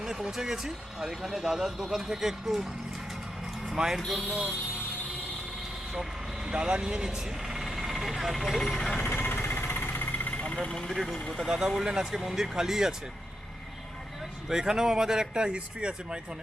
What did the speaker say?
পৌঁছে গেছি, আর এখানে দাদার দোকান থেকে একটু মায়ের জন্য সব ডালা নিয়ে নিচ্ছি, তারপরে আমরা মন্দিরে ঢুকবো। তা দাদা বললেন আজকে মন্দির খালিই আছে। তো এখানেও আমাদের একটা হিস্ট্রি আছে মাইথনে।